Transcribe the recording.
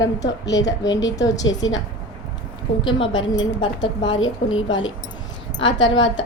లేదా వెండితో చేసిన కుంకుమ భరణిని భర్తకు భార్య కొనివ్వాలి. ఆ తర్వాత.